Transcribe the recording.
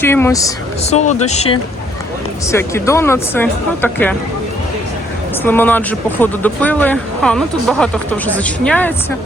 Чимось, солодощі, всякі донатси, ну таке. З лимонад же, походу, допили. А, ну тут багато хто вже зачиняється.